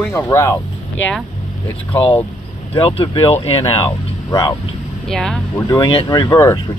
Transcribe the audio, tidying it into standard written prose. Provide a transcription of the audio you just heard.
Doing a route. Yeah. It's called Deltaville In-Out route. Yeah. We're doing it in reverse, which